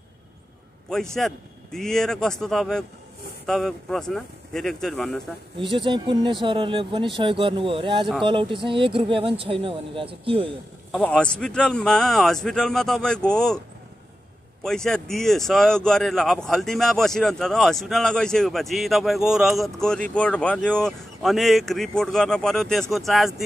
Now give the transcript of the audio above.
पैसा दिएर कस्तो तपाईँको प्रश्न फेरि एकचोटि भन्नुहोस् त। हिजो चाहिँ पुण्य सरहरूले पनि सहयोग गर्नुभयो अरे, आज कलौटी चाहिँ 1 रुपियाँ पनि छैन भनिरहेको छ, के हो यो? अब हस्पिटलमा तपाईँको पैसा दिए सहयोग गरेर अब खल्तीमा बसिरहन्छ त। हस्पिटलमा गइसकेपछि तपाईँको रगतको रिपोर्ट भन्यो, अनेक रिपोर्ट गर्न पर्यो, त्यसको चार्ज।